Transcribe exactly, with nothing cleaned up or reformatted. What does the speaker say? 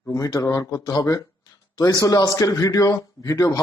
Room heater ব্যবহার করতে হবে। তো এই ছিল আজকের ভিডিও। ভিডিও।